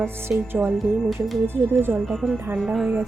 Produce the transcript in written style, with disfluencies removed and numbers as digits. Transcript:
সেই জল নিয়ে বসে পড়েছি, যদিও জলটা এখন ঠান্ডা হয়ে গেছে।